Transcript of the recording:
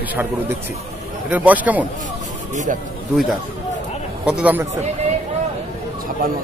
ষাঁড় গরু দেখছি, এটার বয়স কেমন? দুই দাঁত। দুই দাঁত। কত দাম রাখছেন? 56।